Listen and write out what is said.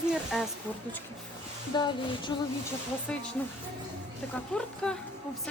Розмір S курточки. Далі чоловіча класична така куртка.